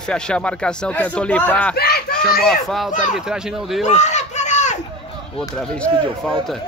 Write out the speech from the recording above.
Fecha a marcação, tentou limpar, chamou a falta, a arbitragem não deu. Outra vez pediu falta.